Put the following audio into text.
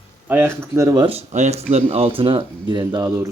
Ayaklıkları var. Ayaklıkların altına giren daha doğrusu.